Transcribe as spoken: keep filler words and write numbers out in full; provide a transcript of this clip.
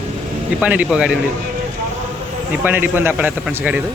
Nippani depot ಗಾಡಿ ನೋಡಿ ಇದು. ನಿಪ್ಪಾಣಿ ಡಿಪೋ ಒಂದು ಅಪ್ಪಡ ಫ್ರೆಂಡ್ಸ್ ಗಾಡಿ ಇದು.